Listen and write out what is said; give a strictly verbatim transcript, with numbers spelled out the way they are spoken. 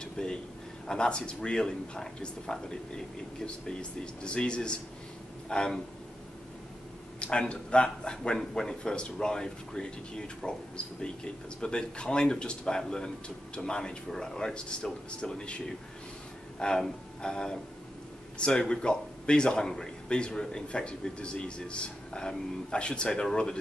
To bee. And that's its real impact, is the fact that it, it, it gives bees these diseases. Um, and that, when, when it first arrived, created huge problems for beekeepers. But they kind of just about learned to, to manage Varroa. It's still, still an issue. Um, uh, so we've got bees are hungry, bees are infected with diseases. Um, I should say there are other